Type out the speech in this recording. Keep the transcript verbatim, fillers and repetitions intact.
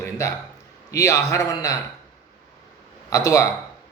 ಈ ಆಹಾರವನ್ನು ಅಥವಾ.